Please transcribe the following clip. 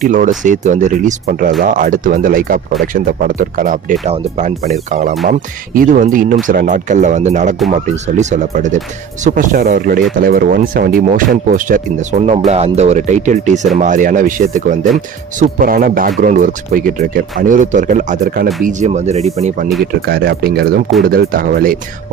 டைட்டிலோட சேர்த்து வந்து ரிலீஸ் பண்ணுறதா அடுத்து வந்து லைகா ப்ரொடக்ஷன் இந்த படத்திற்கான அப்டேட்டாக வந்து பிளான் பண்ணியிருக்காங்களாமா. இது வந்து இன்னும் சில நாட்களில் வந்து நடக்கும் அப்படின்னு சொல்லி சொல்லப்படுது. சூப்பர் ஸ்டார் அவர்களுடைய தலைவர் 170 மோஷன் போஸ்டர் இந்த சொன்னோம்ல அந்த ஒரு டைட்டில் டீசர் மாதிரியான விஷயத்துக்கு வந்து சூப்பரான பேக்ரவுண்ட் ஒர்க்ஸ் போய்கிட்டு இருக்கு. அனிருத் அவர்கள் அதற்கான பிஜிஎம் வந்து ரெடி பண்ணிக்கிட்டு இருக்காரு அப்படிங்கிறதும் கூடுதல் தகவலே.